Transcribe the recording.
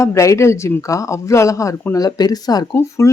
Bridal jhumka அவ்வளோ அழகாக இருக்கும், நல்லா பெருசாக இருக்கும். ஃபுல்.